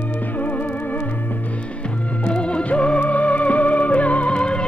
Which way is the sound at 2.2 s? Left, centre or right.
Left.